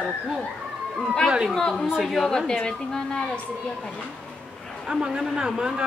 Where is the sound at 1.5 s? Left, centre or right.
Centre.